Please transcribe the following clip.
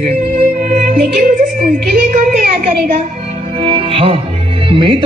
लेकिन मुझे स्कूल के लिए कौन तैयार करेगा? हाँ, मैं।